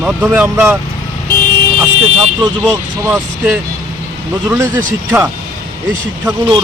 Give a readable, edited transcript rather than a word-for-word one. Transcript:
মাধ্যমে আমরা আজকে ছাত্র যুবক সমাজকে নজরুলের যে শিক্ষা, এই শিক্ষাগুলো।